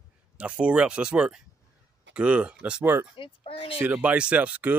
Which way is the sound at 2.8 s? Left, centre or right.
Right.